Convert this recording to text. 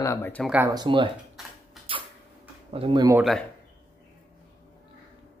Là 700k mã số 10. Mã số 11 này.